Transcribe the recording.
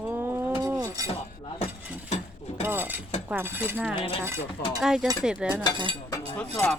ก็ความคืบหน้านะคะ ใกล้จะเสร็จแล้วนะคะ ทดสอบ